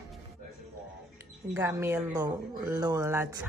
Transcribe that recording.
Got me a little latte.